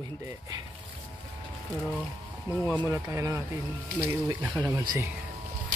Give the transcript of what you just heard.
Hindi. Pero manguha muna tayo ng ating may uwi na kalamansi.